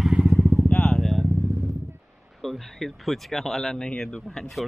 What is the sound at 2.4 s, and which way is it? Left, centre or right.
Speech, centre.